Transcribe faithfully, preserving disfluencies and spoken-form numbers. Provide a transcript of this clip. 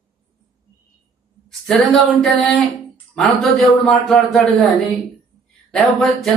స్థిరంగా ఉంటేనే మనతో దేవుడు మాట్లాడతాడు. కానీ లేకపోతే.